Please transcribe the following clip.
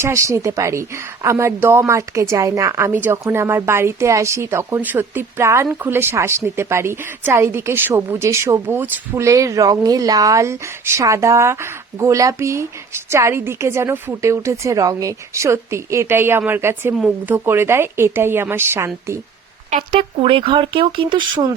শ্বাস নিতে পারি, আমার দম আটকে যায় না। আমি যখন আমার বাড়িতে আসি তখন সত্যি প্রাণ খুলে শ্বাস নিতে পারি। চারিদিকে সবুজে সবুজ, ফুলের রঙে লাল, সাদা, গোলাপি, চারিদিকে যেন ফুটে উঠেছে রঙে। সত্যি এটাই আমার কাছে মুগ্ধ করে দেয়, এটাই আমার শান্তি। একটা কুড়ে ঘরকেও কিন্তু সুন্দর।